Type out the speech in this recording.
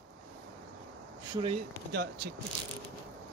Şurayı bir daha çektik.